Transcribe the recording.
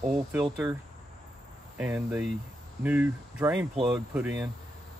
Oil filter and the new drain plug put in.